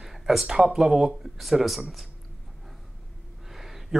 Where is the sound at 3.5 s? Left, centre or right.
Centre.